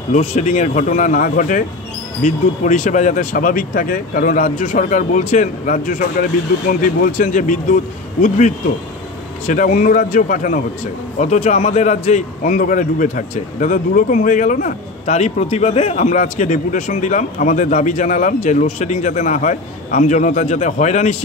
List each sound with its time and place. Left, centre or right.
0.1 s a man's voice: left